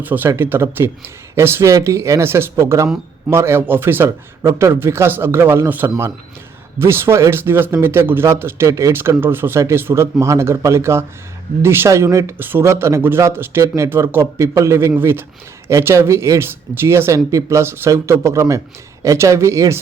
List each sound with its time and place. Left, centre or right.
0.0 s a man's voice: right
9.0 s speech: right
11.9 s speech: right
12.4 s speech: right
12.6 s speech: right